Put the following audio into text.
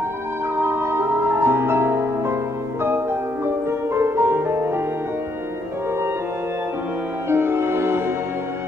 (no speech)